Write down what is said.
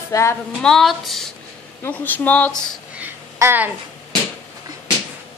We hebben mat, nog een mat en.